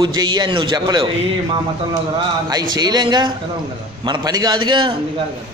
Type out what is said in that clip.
పూజ చెయ్యి అని నువ్వు చెప్పలేవు. మా మతంలో అవి చేయలేంగా, మన పని కాదుగా.